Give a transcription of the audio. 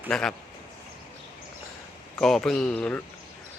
นะครับ ก็เพิ่ง